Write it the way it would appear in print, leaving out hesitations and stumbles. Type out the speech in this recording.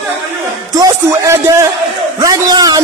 Close to Ede. Right now.